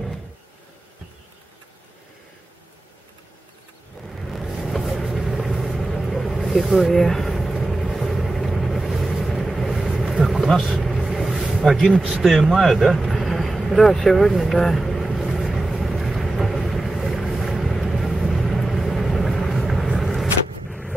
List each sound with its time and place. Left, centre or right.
4.1 s vehicle: centre
7.6 s boat: centre
9.8 s vehicle: centre
11.5 s a man's voice: centre
11.9 s a man's voice: right
12.2 s speech: centre
13.2 s vehicle: centre
13.7 s speech: centre
14.7 s vehicle: centre